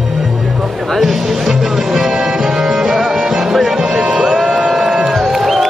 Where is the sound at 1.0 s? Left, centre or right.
Centre.